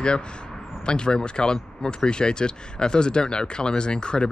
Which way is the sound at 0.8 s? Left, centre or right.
Left.